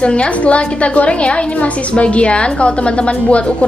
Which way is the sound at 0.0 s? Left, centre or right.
Left.